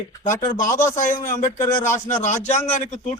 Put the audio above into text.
Doctor Babasaheb Ambedkar గారు రాసిన రాజ్యాంగానికి.